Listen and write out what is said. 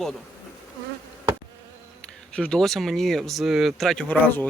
Що ж, вдалося мені з третього разу.